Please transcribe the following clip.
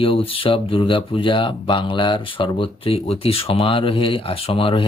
উৎসব দুর্গাপূজা বাংলার সর্বত্রই অতি সমারোহে।